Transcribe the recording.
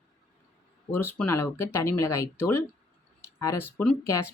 1 spoon அளவுக்கு தனி மிளகாய் தூள், அரை ஸ்பூன்.